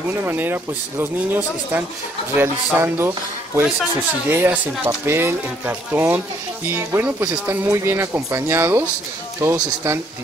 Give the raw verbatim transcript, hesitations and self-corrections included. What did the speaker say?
Alguna manera, pues los niños están realizando pues sus ideas en papel, en cartón, y bueno, pues están muy bien acompañados, todos están.